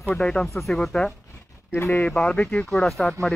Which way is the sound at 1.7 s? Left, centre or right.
Left.